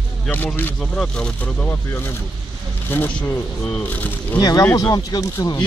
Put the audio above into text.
Я можу їх забрати, але передавати я не буду. Тому що Ні, я можу вам тільки одну цеглину.